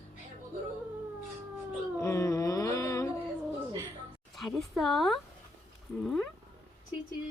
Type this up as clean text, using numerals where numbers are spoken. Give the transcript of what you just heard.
잘했어. 응? 치즈.